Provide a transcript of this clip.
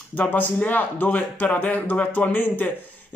Dal Basilea, dove attualmente